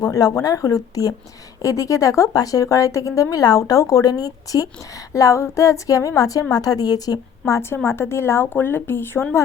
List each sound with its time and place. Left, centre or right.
0.0 s speech: left